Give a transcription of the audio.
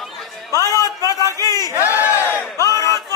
Bharat माता की। भारत।